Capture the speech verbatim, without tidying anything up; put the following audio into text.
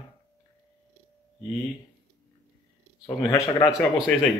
E só nos resta agradecer a vocês aí.